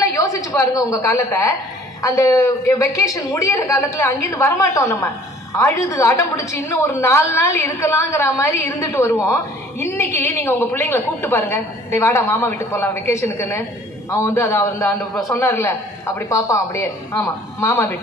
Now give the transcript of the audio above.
யோசிச்சு பாருங்க உங்க காலத்தை. அந்த வெக்கேஷன் முடியிற காலத்துல அங்கேருந்து வரமாட்டோம் நம்ம. அழுது அடம் பிடிச்சி இன்னும் ஒரு 4 நாள் இருக்கலாங்கிற மாதிரி இருந்துட்டு வருவோம். இன்னைக்கு நீங்க உங்க பிள்ளைங்களை கூப்பிட்டு பாருங்க, டேய் வாடா மாமா வீட்டுக்கு போகலாம் வெக்கேஷனுக்குன்னு. அவன் வந்து அதை அவர் அந்த சொன்னார்ல, அப்படி பார்ப்பான் அப்படியே, ஆமா மாமா வீட்டு.